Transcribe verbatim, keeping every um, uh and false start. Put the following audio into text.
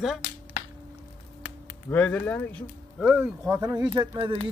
Vezirlerni şu ey xotining hech aytmadi.